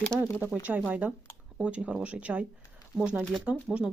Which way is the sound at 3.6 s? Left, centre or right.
Centre.